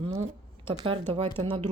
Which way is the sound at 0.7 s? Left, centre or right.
Right.